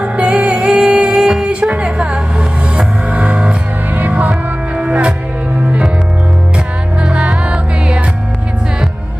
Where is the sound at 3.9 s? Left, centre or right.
Right.